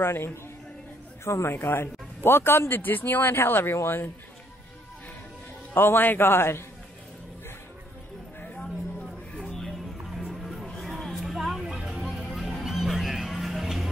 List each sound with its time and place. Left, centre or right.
0.0 s speech: left
1.2 s a man's voice: left
1.5 s speech: left
5.8 s speech: left
9.5 s music: centre